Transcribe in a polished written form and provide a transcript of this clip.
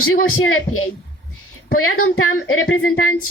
Żyło się lepiej. Pojadą tam reprezentanci.